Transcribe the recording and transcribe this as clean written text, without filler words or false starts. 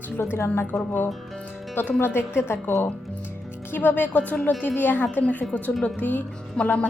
কচুরলতি রান্না করব। তো তোমরা দেখতে থাকো কিভাবে কচুরলতি দিয়ে হাতে মেখে কচুরলতি মলা।